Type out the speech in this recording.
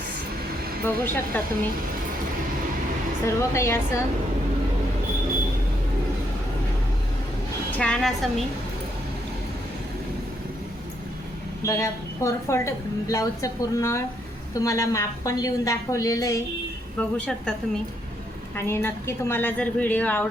बघू शकता तुम्ही सर्व काही असं छान असं मी बघा फोर फोल्ड ब्लाऊजचं पूर्ण तुम्हाला माप पण लिहून दाखवलेलं आहे, बघू शकता तुम्ही. आणि नक्की तुम्हाला जर व्हिडिओ आवड.